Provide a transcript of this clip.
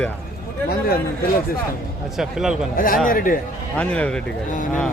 మంది కాదు, మేము పిల్లలు తీసుకున్నాం. అచ్చా, పిల్లలు కొన్నారు. అదే ఆంజనేయ రెడ్డి. ఆంజనేయ రెడ్డి గారు.